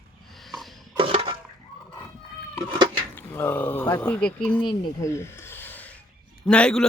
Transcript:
পিঠে কিনে নিয়ে খাইয়ে। না, এগুলো।